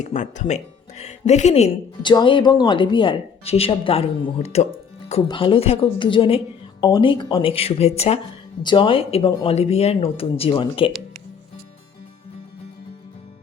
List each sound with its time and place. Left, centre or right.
0.0 s speech: left